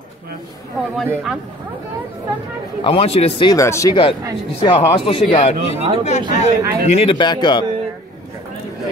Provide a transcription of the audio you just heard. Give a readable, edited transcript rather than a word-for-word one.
Hold on. I'm good. Sometimes I want you to see that. She got, you see how hostile she got? You need to back up.